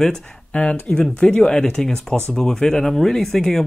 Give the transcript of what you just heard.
it, and even video editing is possible with it. And I'm really thinking